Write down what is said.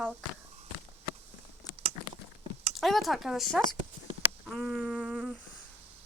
Kalk. Evet arkadaşlar.